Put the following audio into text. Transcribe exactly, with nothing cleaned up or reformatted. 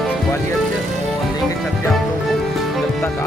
ग्वालियर से, और लेके चलते हैं आप लोगों को। जब तक।